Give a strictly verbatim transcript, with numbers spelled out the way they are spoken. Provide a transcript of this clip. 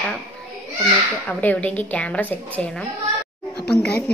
അപ്പം നമുക്ക് അവിടെ എവിടെയെങ്കിലും ക്യാമറ സെറ്റ് ചെയ്യണം. അപ്പം ഗൈസ്.